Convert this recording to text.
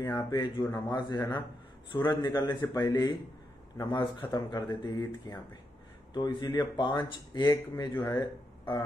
यहाँ पे जो नमाज है ना, सूरज निकलने से पहले ही नमाज ख़त्म कर देते हैं ईद की यहाँ पे। तो इसीलिए 5:01 में जो है।